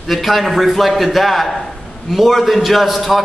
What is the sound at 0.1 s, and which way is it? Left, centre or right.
A man's voice, centre.